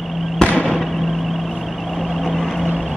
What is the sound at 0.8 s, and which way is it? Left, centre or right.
Vehicle, centre.